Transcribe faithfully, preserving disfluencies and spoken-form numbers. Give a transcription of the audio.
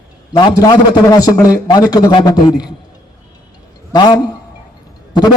നാം ജനാധിപത്യ അവകാശങ്ങളെ മാനിക്കുന്ന ഗവൺമെന്റ് ആയിരിക്കും. നാം പൊതുവെ.